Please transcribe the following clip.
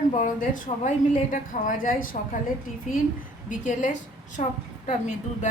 বড়দের সবাই মিলে এটা খাওয়া যায়। সকালে টিফিন, বিকেলে সবটা।